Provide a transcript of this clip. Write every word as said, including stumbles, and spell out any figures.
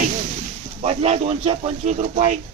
बदला दोनशे पंचवीस रुपये.